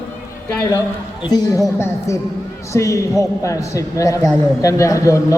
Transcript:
ใกล้แล้วอีก 4 6 8 10 4 6 8 10 นะครับ กันยายน กันยายน。